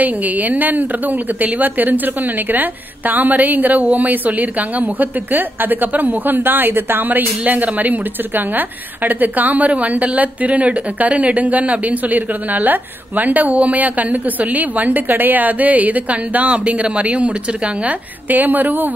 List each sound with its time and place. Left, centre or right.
0.0 s a woman's voice: right